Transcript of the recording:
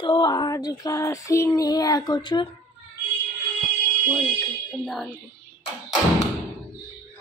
तो आज का सीन ये है कुछ। वो।